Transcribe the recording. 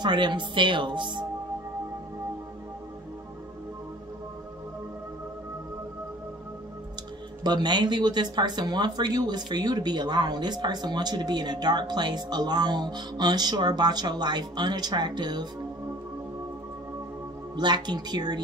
For themselves. But mainly what this person wants for you is for you to be alone. This person wants you to be in a dark place, alone, unsure about your life, unattractive, lacking purity.